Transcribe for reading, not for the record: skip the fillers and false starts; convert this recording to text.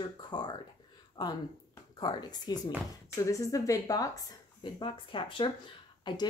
Card, excuse me. So this is the VidBox Capture. I did